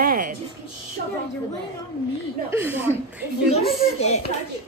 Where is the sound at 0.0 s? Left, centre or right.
Right.